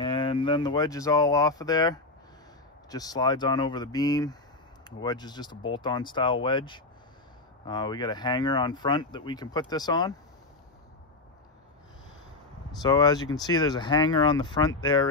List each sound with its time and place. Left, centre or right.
0.0 s speech: left
12.8 s speech: centre